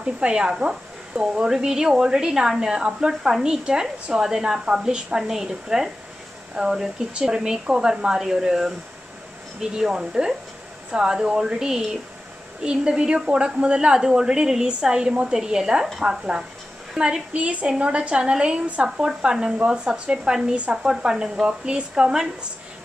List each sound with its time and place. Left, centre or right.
0.0 s a woman's voice: centre
17.3 s a woman's voice: right